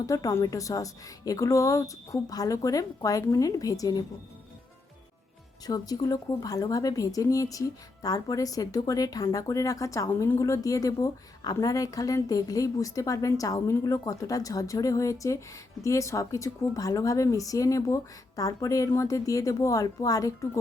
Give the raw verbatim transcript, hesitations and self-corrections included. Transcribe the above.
মতো tomato sauce. এগুলো খুব ভালো করে কয়েক মিনিট ভেজে নেব। সবজিগুলো খুব ভালোভাবে ভেজে নিয়েছি। তারপরে সেদ্ধ করে ঠান্ডা করে রাখা চাউমিনগুলো দিয়ে দেব। আপনারা এখানে দেখলেই বুঝতে পারবেন চাউমিনগুলো কতটা ঝরঝরে হয়েছে। দিয়ে সব কিছু খুব ভালোভাবে মিশিয়ে নেব। তারপরে এর মধ্যে দিয়ে দেব অল্প আরেকটু।